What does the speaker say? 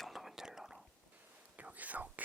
정도면 될라나? 여기서.